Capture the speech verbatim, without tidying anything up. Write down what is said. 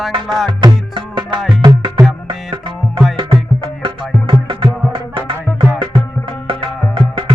জানলা কিছু নাই, কেমনে তোমায় দেখতে পাই, ঘর বানাইলা কি দিয়া।